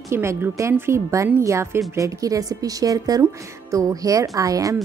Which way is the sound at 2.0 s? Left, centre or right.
Right.